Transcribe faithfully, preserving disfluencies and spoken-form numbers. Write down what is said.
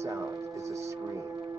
Sound is a scream.